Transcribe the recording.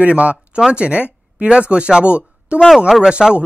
တွေမှာကျွမ်းကျင်တယ်။ Pires ကိုရှာဖို့သူမကိုငါတို့ရုရှားကို